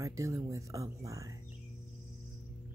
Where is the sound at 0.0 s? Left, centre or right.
Right.